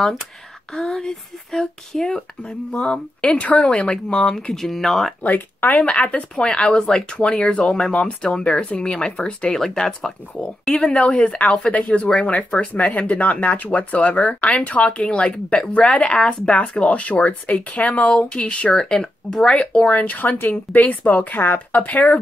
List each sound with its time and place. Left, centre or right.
0.7 s speech: centre
2.9 s speech: left; by 5.1 s centre
5.2 s speech: left
5.9 s speech: left
6.7 s speech: centre
10.4 s speech: left
10.8 s speech: centre
11.1 s speech: left
18.8 s speech: centre
19.6 s speech: left
19.9 s speech: left
20.7 s speech: left